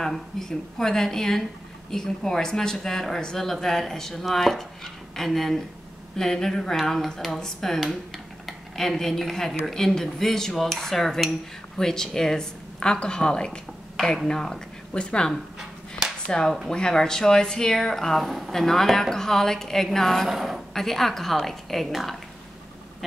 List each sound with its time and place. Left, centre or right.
0.0 s speech: centre
13.9 s speech: centre
18.2 s speech: centre
18.5 s speech: centre
20.2 s speech: centre
20.7 s speech: centre